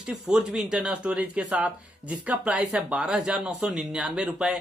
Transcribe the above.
64 GB internal storage के साथ, जिसका प्राइस है 12,999 रुपए।